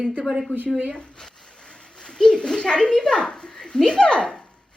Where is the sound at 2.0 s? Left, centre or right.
Left.